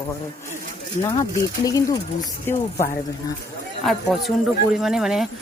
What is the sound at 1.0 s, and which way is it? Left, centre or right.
Speech, centre.